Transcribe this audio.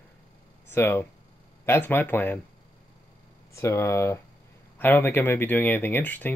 So, that's my plan. So, I don't think I'm going to be doing anything interesting.